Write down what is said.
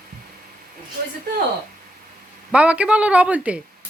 হয়েছে তো। বাবাকে বলো র বলতে।